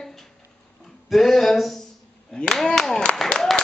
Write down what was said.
This. Yeah.